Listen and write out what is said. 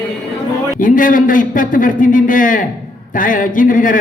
ಹಿಂದೆ ಒಂದು 20 ವರ್ಷದಿಂದ ಹಿಂದೆ ತಾಯಿ ಅಜ್ಜಿಂದ್ರಿದ್ದಾರೆ.